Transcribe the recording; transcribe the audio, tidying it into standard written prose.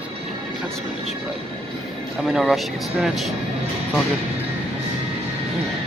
Yeah, I cut spinach, but I'm in no rush to get spinach. It's all good.